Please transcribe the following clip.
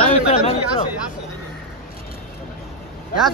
यहाँ।